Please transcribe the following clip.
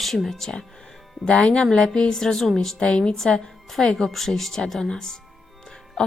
Prosimy Cię, daj nam lepiej zrozumieć tajemnicę Twojego przyjścia do nas.